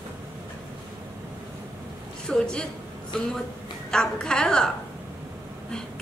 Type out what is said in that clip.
手机怎么打不开了？哎。